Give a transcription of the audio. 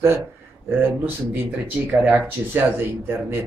Nu sunt dintre cei care accesează internetul.